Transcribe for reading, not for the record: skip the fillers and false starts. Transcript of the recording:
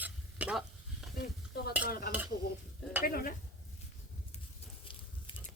บ่ ตัวก็ตัวแล้วก็เอามาผูก เป็นหมดแล้ว